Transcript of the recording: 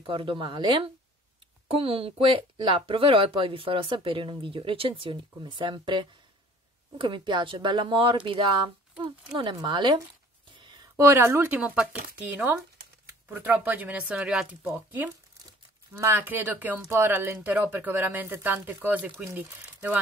Ricordo male. Comunque la proverò e poi vi farò sapere in un video recensioni come sempre. Comunque mi piace, bella morbida, non è male. Ora l'ultimo pacchettino, purtroppo oggi me ne sono arrivati pochi, ma credo che un po' rallenterò perché ho veramente tante cose, quindi devo